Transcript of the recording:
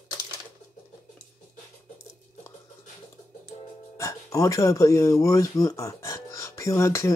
I'll try to put you in words, but people I